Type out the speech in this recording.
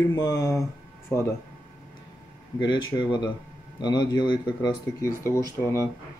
Фирма Фада. Горячая вода. Она делает как раз таки из-за того, что она